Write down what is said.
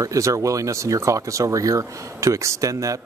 Is there a willingness in your caucus over here to extend that?